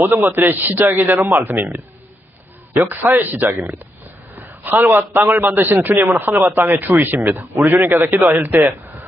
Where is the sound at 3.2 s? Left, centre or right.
Right.